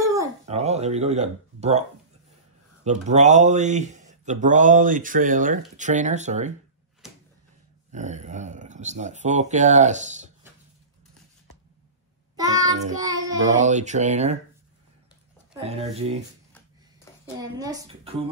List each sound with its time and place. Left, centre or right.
0.0 s speech: centre
7.9 s speech: centre
12.4 s child singing: centre
13.7 s speech: centre
15.6 s a woman's voice: centre
17.4 s a woman's voice: centre